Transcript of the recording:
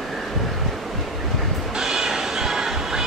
(no speech)